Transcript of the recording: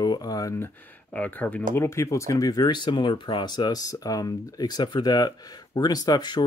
On carving the little people, it's going to be a very similar process, except for that we're going to stop short.